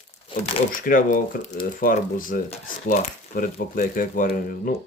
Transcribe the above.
Обшкрябував фарбу з скла перед поклейкою акваріумів. Ну,